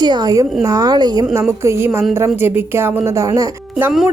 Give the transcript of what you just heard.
തീർച്ചയായും നാളെയും നമുക്ക് ഈ മന്ത്രം ജപിക്കാവുന്നതാണ്. നമ്മുടെ